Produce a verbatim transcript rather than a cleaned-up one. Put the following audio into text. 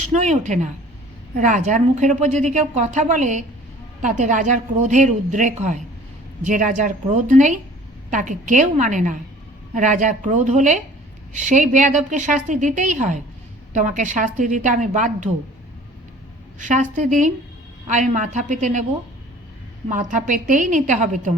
প্রশ্নই ওঠে না। রাজার মুখের ওপর যদি কেউ কথা বলে তাতে রাজার ক্রোধের উদ্রেক হয়। যে রাজার ক্রোধ নেই তাকে কেউ মানে না। রাজার ক্রোধ হলে সেই বেয়াদবকে শাস্তি দিতেই হয়। তোমাকে শাস্তি দিতে আমি বাধ্য। শাস্তি দিন, আমি মাথা পেতে নেব। মাথা পেতেই নিতে হবে তোমার।